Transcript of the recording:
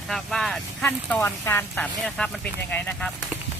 ครับว่าขั้นตอนการตัดเนี่ยนะครับมันเป็นยังไงนะครับ